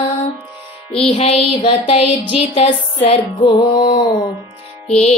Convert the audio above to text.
इहैव तैर्जितः सर्गो। ये।